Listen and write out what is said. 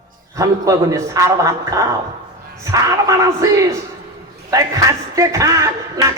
আমি কয় সার ভাত খাও, সার বানাচ্ছিস, তাই খাসতে খা না।